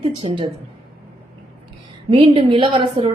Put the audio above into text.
சென்றது. மீண்டும் இளவரசருடன்.